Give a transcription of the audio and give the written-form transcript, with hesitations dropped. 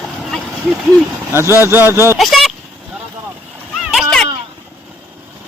আসো আসো আসো। স্টার্ট। স্টার্ট।